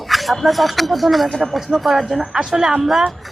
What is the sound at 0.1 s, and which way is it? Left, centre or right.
Speech, centre.